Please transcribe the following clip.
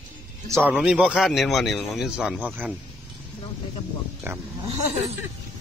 สอนมันมีพ่อขั้นเห็นว่านี่มันมีสอนพ่อขั้น ต้องใช้กระบวก ครับ